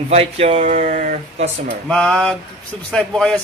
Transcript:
Invite your customer. Mag-subscribe po kayo.